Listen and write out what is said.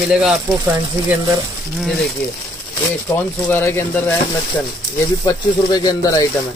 मिलेगा आपको फैंसी के अंदर। ये देखिए, ये स्टोन्स वगैरह के अंदर है लटकन, ये भी 25 रुपए के अंदर आइटम है।